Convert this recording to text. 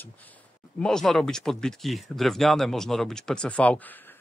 Można robić podbitki drewniane, można robić PCV.